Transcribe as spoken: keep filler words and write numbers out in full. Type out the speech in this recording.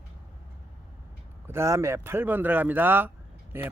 그 다음에 팔 번 들어갑니다. 네,